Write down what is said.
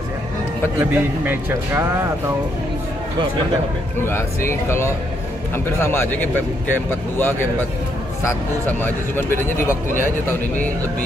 Lebih mature kah atau seperti apa? Enggak sih, kalau hampir sama aja kayak 42, kayak 41 sama aja, cuman bedanya di waktunya aja tahun ini lebih.